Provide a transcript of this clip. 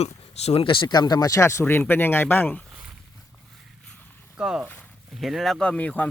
ศูนย์กสิกรรมธรรมชาติสุรินทร์เป็นยังไงบ้าง ก็เห็นแล้วก็มีความ